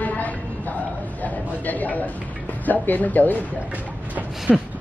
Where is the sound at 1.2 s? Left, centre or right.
Left.